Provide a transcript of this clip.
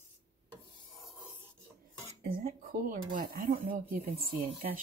Is that cool or what? I don't know if you can see it. Gosh.